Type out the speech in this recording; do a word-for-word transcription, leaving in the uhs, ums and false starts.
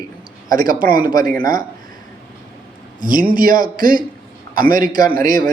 அதுக்கப்புறம் வந்து பார்த்திங்கன்னா இந்தியாவுக்கு அமெரிக்கா நிறைய.